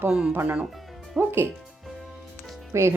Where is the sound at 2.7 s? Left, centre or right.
Right.